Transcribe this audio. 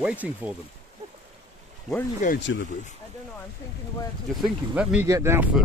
Waiting for them. Where are you going to, Liubov? I don't know, I'm thinking where to... You're thinking, let me get down first.